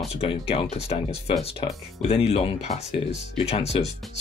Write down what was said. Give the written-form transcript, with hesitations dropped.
To go and get on Castagna's first touch. With any long passes, your chance of